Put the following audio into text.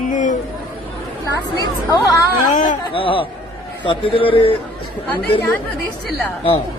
Classmates. ഓ, ആ. സത്യത്തിലൊരു അത് ഞാൻ പ്രതീക്ഷിച്ചില്ല.